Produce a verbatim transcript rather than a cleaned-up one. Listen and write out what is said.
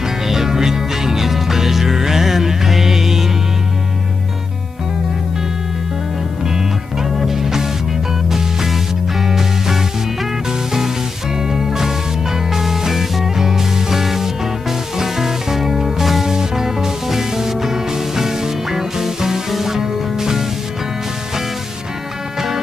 Everything is pleasure and pain.